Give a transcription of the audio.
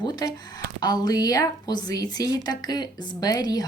Бути, але позиції таки зберігаються.